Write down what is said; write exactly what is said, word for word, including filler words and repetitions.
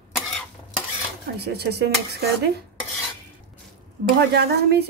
और इसे अच्छे से मिक्स कर दें। बहुत ज़्यादा हमें इसे